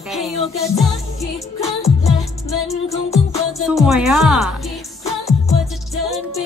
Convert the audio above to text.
ให้โอกาสเธอกี่ครั้งและมันคงต้องพอจะ สวยอ่ะ กี่ครั้งว่าจะเดินไป